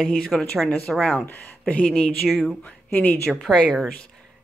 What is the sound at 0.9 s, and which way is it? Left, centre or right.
Speech, centre.